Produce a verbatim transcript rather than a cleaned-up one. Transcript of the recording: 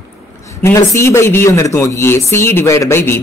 നിങ്ങൾ C by V ഒന്ന് എടുത്ത് നോക്കിയേ. C divided by V.